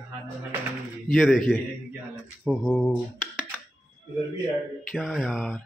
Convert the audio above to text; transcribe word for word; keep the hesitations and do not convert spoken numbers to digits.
ये देखिए, ओहो क्या यार।